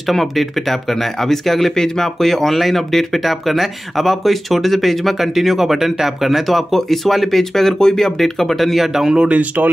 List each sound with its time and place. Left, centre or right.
0.1 s speech: centre
9.1 s speech: right